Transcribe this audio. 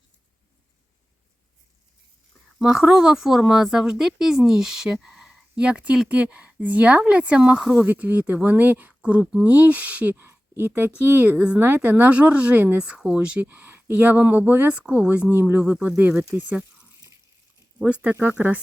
Махрова форма завжди пізніше. Як тільки з'являться махрові квіти, вони крупніші і такі, знаєте, на жоржини схожі. Я вам обов'язково знімлю, ви подивитеся. Ось така краса.